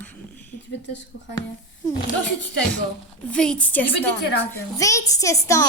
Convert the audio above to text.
I ciebie też, kochanie. Dosyć tego. Nie Wyjdźcie stąd. będziecie razem. Wyjdźcie stąd!